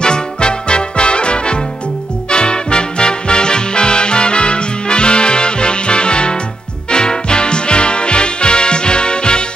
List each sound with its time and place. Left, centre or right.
0.0 s music: left